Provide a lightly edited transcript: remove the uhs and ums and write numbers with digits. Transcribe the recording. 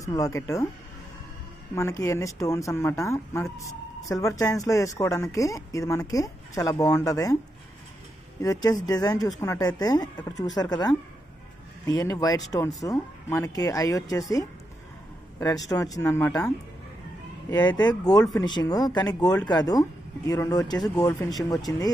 Locket మనకి ఇవన్నీ stones అనమాట. మనకి సిల్వర్ చైన్స్లో వేసుకోవడానికి ఇది మనకి చాలా బాగుంటుంది. ఇది వచ్చేసి డిజైన్ చూసుకున్నట్టయితే ఇక్కడ చూసారు కదా, ఇవన్నీ వైట్ స్టోన్స్. మనకి అవి వచ్చేసి రెడ్ స్టోన్ వచ్చిందనమాట. ఇదైతే గోల్డ్ ఫినిషింగ్, కానీ గోల్డ్ కాదు. ఈ రెండు వచ్చేసి గోల్డ్ ఫినిషింగ్ వచ్చింది.